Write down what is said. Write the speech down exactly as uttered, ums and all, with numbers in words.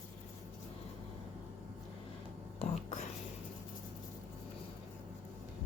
Так.